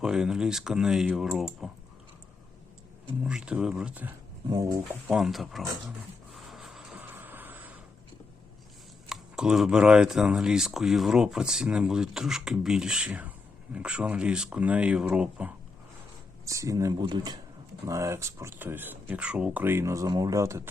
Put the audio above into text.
І англійська не Європа. Можете вибрати мову окупанта, правда. Коли вибираєте англійську Європа, ціни будуть трошки більші. Якщо англійську не Європа, ціни будуть на експорт. Тобто, якщо в Україну замовляти, то